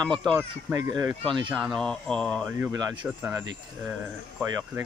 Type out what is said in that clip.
Ma tartsuk meg Kanizsán a jubiláris 50. Kajak.